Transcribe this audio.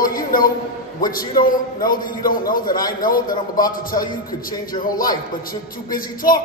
You know, what you don't know that you don't know that I know that I'm about to tell you could change your whole life, but you're too busy talking.